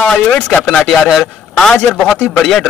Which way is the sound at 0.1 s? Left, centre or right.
Centre.